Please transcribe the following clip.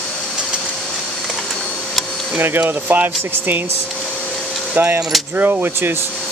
I'm going to go with a 5/16 diameter drill, which is